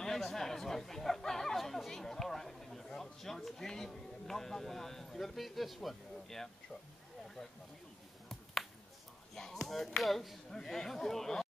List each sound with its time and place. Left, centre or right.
0.2 s speech: centre
9.3 s speech: centre